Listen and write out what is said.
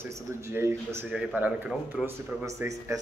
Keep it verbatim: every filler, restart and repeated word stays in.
Vocês todo dia e vocês já repararam que eu não trouxe pra vocês.